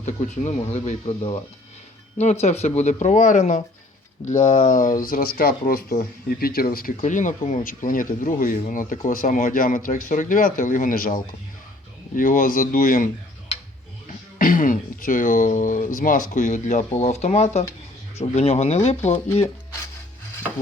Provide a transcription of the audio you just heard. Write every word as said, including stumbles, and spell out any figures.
Таку ціну могли би і продавати. Ну, це все буде проварено. Для зразка просто юпітеровське коліно, по-моєму, чи планети другої, воно такого самого діаметра, як сорок дев'ять, але його не жалко. Його задуємо цією змазкою для полуавтомата, щоб до нього не липло, і.